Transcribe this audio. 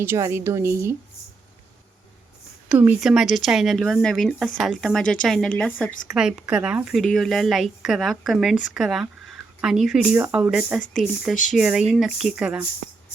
ज्वारी दोन्हीही. तुम्ही जर माझ्या चॅनलवर नवीन असाल तर माझ्या चॅनलला सबस्क्राईब करा, व्हिडिओला लाईक करा, कमेंट्स करा आणि व्हिडिओ आवडत असतील तर शेअरही नक्की करा.